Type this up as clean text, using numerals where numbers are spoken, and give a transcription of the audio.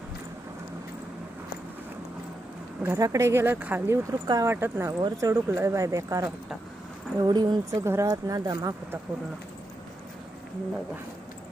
घराकडे गेल्यावर खाली उतरूक काय वाटत नाही, वर चढूक लय बाय बेकार वाटता. एवढी उंच घरात ना दमाक होता पूर्ण. बघा.